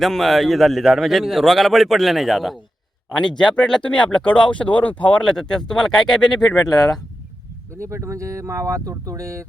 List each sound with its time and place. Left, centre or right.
0.0 s a man's voice: centre
3.1 s speech: centre
6.7 s speech: left
7.9 s speech: right